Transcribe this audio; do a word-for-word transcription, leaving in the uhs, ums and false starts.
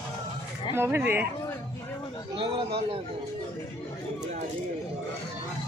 Mo bhede.